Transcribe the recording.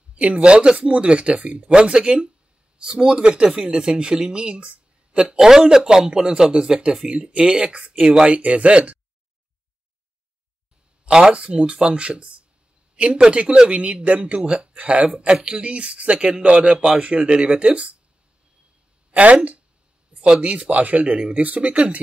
involves a smooth vector field. Once again, smooth vector field essentially means that all the components of this vector field, AX, AY, AZ, are smooth functions. In particular, we need them to have at least second order partial derivatives and for these partial derivatives to be continuous.